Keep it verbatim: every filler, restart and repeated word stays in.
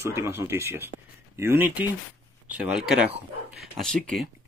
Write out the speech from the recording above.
Últimas noticias. Unity se va al carajo. Así que